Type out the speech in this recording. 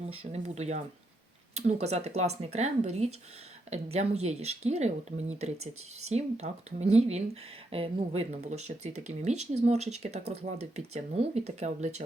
Тому що не буду я, ну, казати, класний крем, беріть. Для моєї шкіри, от мені 37, так, то мені він, ну, видно було, що ці такі мімічні зморшечки так розгладив, підтягнув, і таке обличчя.